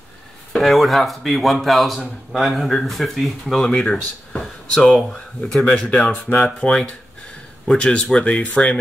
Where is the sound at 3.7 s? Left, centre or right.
Centre.